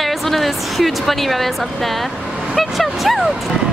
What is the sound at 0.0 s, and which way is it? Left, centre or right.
A woman's voice, centre.